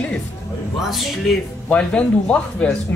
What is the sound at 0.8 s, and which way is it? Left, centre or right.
Speech, centre.